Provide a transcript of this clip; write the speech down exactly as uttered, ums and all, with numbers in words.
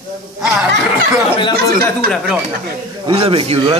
Ah, per la bronzatura però. Devi sapere che io durante